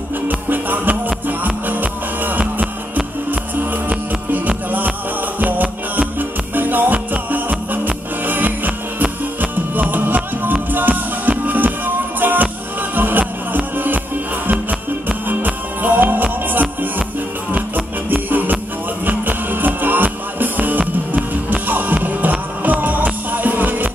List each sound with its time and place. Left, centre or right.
0.3 s music: right
4.5 s music: right